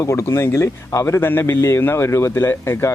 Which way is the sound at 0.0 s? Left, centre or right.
Left.